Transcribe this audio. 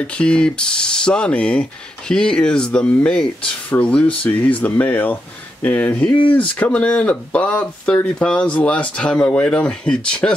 Keep Sunny. He is the mate for Lucy. He's the male. And he's coming in about 30 pounds the last time I weighed him. He just